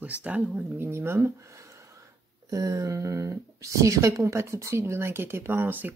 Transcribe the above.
Postale, hein, le minimum. Si je réponds pas tout de suite, vous inquiétez pas, hein, c'est